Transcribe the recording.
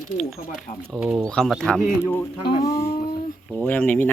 ฮู้คำว่าถ้ำ โอ้ คำว่าถ้ำ มีอยู่ทางนั้นอีกว่าซั่น โอ้ ยามนี้มี